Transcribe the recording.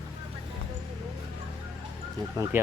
นักท่องเที่ยว